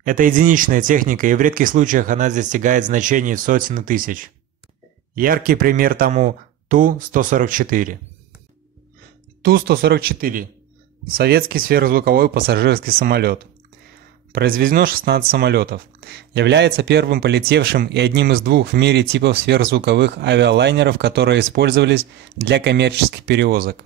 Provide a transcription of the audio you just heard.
Это единичная техника, и в редких случаях она достигает значений в сотни тысяч. Яркий пример тому Ту-144. Ту-144 – советский сверхзвуковой пассажирский самолет. Произведено 16 самолетов. Является первым полетевшим и одним из двух в мире типов сверхзвуковых авиалайнеров, которые использовались для коммерческих перевозок.